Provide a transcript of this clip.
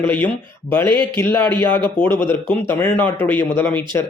பலே கில்லாடியாக போடுவதற்கும் தமிழ்நாட்டுடைய முதலமைச்சர்.